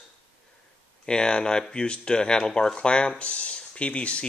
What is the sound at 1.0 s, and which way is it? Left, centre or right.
Speech, left.